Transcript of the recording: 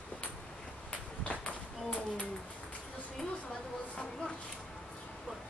Lo subimos a Bate Arriba. Bueno.